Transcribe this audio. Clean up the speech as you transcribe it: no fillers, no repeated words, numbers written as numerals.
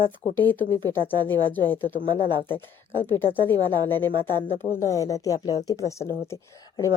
कुठेही तुम्ही पिठाचा दिवा जो आहे तो तुम्हाला लावता येईल, कारण पिठाचा दिवा लावल्याने माता अन्नपूर्णा आहे ना ती आपल्यावरती प्रसन्न होते आणि.